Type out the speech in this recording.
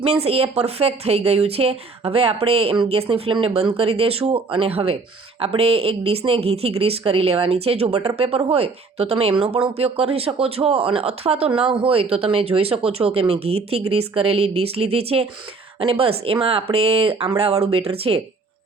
Means એ perfect થઈ ગયું છે. હવે આપણે એમ ગેસની ફ્લેમને બંધ કરી દઈશું અને હવે આપણે એક ડીશને ઘીથી ગ્રીસ કરી લેવાની છે. જો બટર પેપર હોય તો તમે એમનો પણ ઉપયોગ કરી શકો છો અને અથવા તો ન હોય તો તમે જોઈ શકો છો કે મેં ઘીથી ગ્રીસ કરેલી ડીશ લીધી છે અને બસ એમાં આપણે આમળાવાળું બેટર છે.